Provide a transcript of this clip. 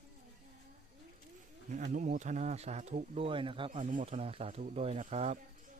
อนุโมทนาสาธุด้วยนะครับ อนุโมทนาสาธุด้วยนะครับ